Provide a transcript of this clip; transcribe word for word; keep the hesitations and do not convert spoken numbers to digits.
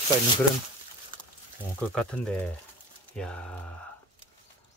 있는 그런 어, 것 같은데, 이야.